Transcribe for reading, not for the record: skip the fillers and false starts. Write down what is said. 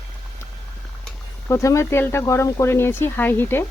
প্রথমে তেলটা গরম করে নিয়েছি হাই হিটে।